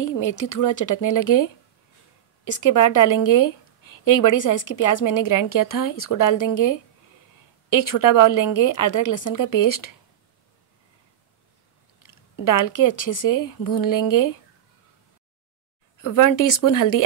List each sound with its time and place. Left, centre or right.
0.0 s a woman's voice: left
12.0 s a woman's voice: left
16.0 s a woman's voice: left